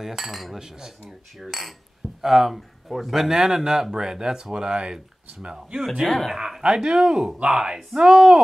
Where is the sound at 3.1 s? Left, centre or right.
Centre.